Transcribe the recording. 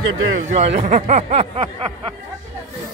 At this, guys.